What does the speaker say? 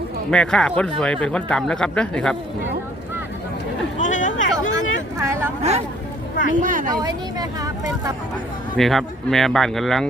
แม่ค้าคนสวยเป็นคนต่ำนะครับนะนี่ครับ สองอันสุดท้ายแล้วค่ะ มึงว่าอะไร เอาไอ้นี่ไหมคะ เป็นตับ นี่ครับ แม่บ้านกำลัง